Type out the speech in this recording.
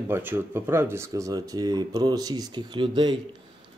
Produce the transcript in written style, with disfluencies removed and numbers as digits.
Бачу, от по правді сказати, і проросійських людей.